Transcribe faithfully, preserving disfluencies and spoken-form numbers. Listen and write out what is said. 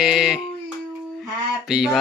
Happy.